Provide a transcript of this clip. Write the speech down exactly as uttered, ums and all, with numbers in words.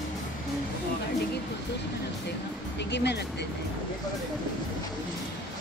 डिग्गी खोल दो, उसमें रख देगा, डिग्गी में रख देते हैं।